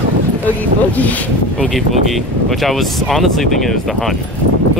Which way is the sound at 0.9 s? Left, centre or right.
Left.